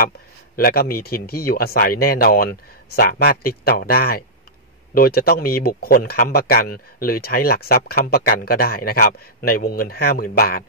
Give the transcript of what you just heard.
และก็มีถิ่นที่อยู่อาศัยแน่นอน สามารถติดต่อได้ โดยจะต้องมีบุคคลค้ำประกัน หรือใช้หลักทรัพย์ค้ำประกันก็ได้นะครับ ในวงเงิน 50,000 บาท